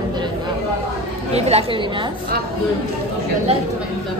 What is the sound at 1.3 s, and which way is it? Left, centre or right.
Speech, centre.